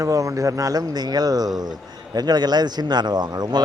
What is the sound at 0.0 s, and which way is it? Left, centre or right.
A man's voice, right.